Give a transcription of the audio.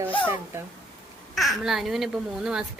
ദിവസമാണ് കേട്ടോ. നമ്മൾ അനുവിനിപ്പോൾ 3 മാസത്തെ.